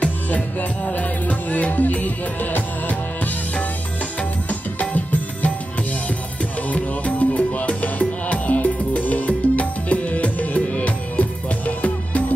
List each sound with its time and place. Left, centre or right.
0.0 s music: left
4.2 s music: left
6.7 s music: left